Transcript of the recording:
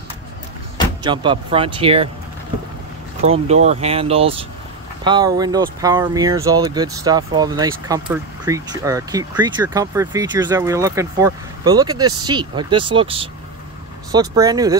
Jump up front here, chrome door handles, power windows, power mirrors, all the good stuff, all the nice comfort creature comfort features that we're looking for. But look at this seat. Like, this looks brand new.